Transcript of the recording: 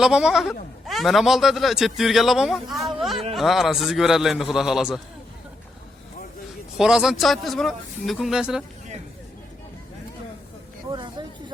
Bormi axir? Mana mol dedilar, chetda yurganlar bormi? Ha, ana sizni ko'radilar endi, xudo xolasa. Xo'rozdan necha aytdingiz buni? Nukung narsalar? Xo'rozni.